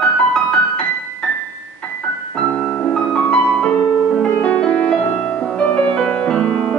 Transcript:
(no speech)